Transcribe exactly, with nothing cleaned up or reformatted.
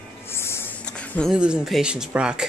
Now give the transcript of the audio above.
I'm really losing patience, Brock.